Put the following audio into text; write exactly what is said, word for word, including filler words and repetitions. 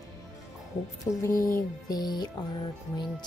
Hopefully they are going